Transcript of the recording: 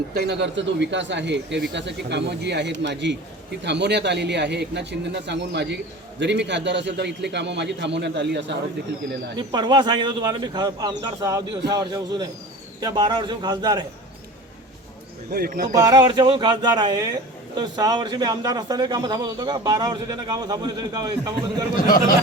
मुक्ताईनगरचा जो विकास आहे, त्या विकासाची कामं जी आहेत माझी, ती थांबवण्यात आलेली आहे. एकनाथ शिंदेंना सांगून माझी, जरी मी खासदार असेल तर इथली कामं माझी थांबवण्यात आली असा आरोप देखील केलेला आहे. मी परवा सांगितलं तुम्हाला, मी आमदार 6 वर्षापासून आहे, त्या 12 वर्षापासून खासदार आहे. तो 12 वर्षापासून खासदार आहे, तर 6 वर्ष मी आमदार असताना कामं थांबवत होतो का? 12 वर्ष त्यांना कामं थांबवण्याचं कामं बंद.